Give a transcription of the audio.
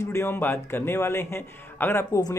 video में हम बात करने वाले हैं, अगर आपको ओपन